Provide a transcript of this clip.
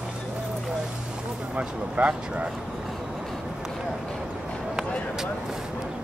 Too much of a backtrack.